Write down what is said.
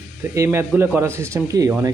তো এই ম্যাথগুলো করার সিস্টেম কি, অনেক।